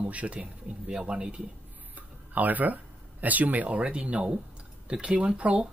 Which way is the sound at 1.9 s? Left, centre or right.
Right.